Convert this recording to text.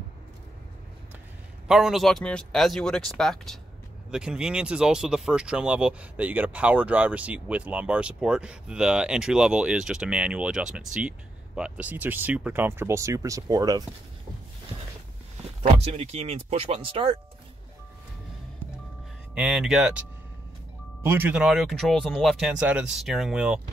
Power windows, locks, mirrors, as you would expect. The convenience is also the first trim level that you get a power driver seat with lumbar support. The entry level is just a manual adjustment seat, but the seats are super comfortable, super supportive. Proximity key means push button start. And you got Bluetooth and audio controls on the left-hand side of the steering wheel.